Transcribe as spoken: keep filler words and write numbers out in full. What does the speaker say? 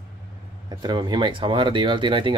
ඇත්තටම මෙහෙමයි, සමහර දේවල් තියෙනවා ඉතින්.